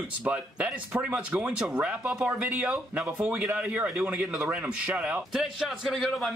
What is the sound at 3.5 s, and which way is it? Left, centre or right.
Speech, centre.